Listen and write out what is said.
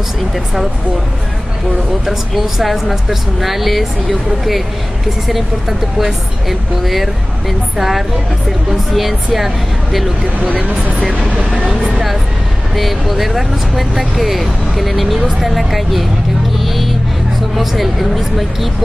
Interesado por otras cosas más personales, y yo creo que sí será importante pues el poder pensar, hacer conciencia de lo que podemos hacer como panistas, de poder darnos cuenta que el enemigo está en la calle, que aquí somos el mismo equipo.